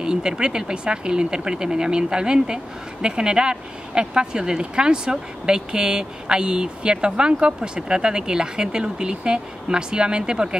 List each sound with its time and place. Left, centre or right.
0.0 s speech: centre